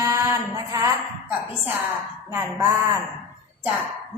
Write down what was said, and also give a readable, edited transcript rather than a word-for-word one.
านนะคะ กับวิชางานบ้าน จะ